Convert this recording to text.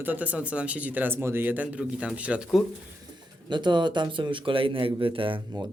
No to te są, co tam siedzi teraz młody jeden, drugi tam w środku. No to tam są już kolejne jakby te młode.